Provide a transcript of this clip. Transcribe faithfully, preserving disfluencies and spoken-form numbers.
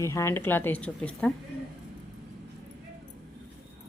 Hand cloth వేసి చూపిస్తా.